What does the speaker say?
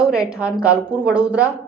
રહેઠાણ કાલુપુર, વડોદરા.